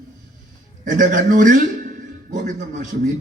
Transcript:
എന്റെ കണ്ണൂരിൽ ഗോവിന്ദൻ മാഷ്.